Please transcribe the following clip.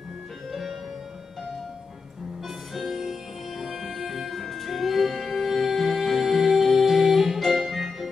A fever dream.